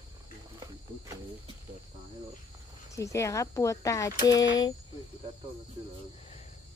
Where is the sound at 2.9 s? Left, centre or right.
Centre.